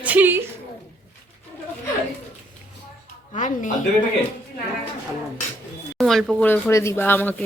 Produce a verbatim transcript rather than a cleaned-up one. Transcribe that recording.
আর নেই। অল্প করে করে দিবা আমাকে।